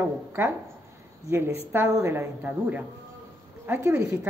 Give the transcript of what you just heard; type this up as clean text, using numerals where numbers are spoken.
Bucal y el estado de la dentadura. Hay que verificar.